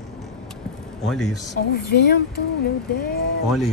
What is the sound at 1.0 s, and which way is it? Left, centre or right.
Speech, centre.